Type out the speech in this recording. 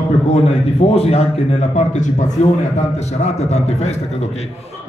Proprio con i tifosi, anche nella partecipazione a tante serate, a tante feste. Credo che